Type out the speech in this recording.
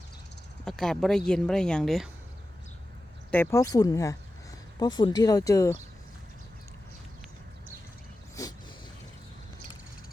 อากาศบ่ได้เย็นบ่ได้หยังเด้ แต่เพราะฝุ่นค่ะ เพราะฝุ่นที่เราเจอ